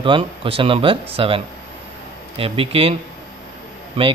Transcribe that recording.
1, question number 7. A beacon may